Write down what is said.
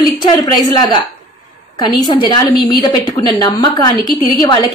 ఇచ్చారు ప్రైజ్ లాగా. కనీసం జనాలు మీ మీద పెట్టుకున్న నమ్మకానికి తిరిగి వాళ్ళకి.